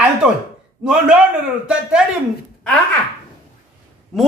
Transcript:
Anthony. No. Tell him. Ah.